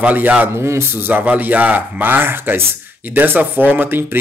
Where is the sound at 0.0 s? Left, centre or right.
Centre.